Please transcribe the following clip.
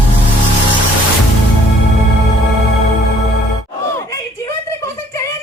ఈ జీవోత్రి కోసం చేయండి.